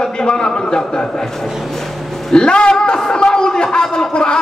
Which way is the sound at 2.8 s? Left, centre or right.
Left.